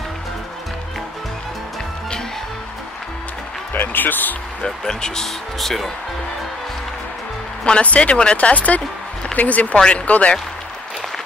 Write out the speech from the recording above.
Benches? They have benches to sit on. Wanna sit? You wanna test it? I think it's important. Go there.